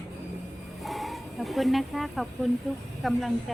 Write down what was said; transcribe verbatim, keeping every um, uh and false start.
ขอบคุณนะคะ ขอบคุณทุกกำลังใจ